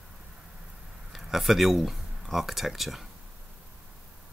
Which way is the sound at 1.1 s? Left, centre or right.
Centre.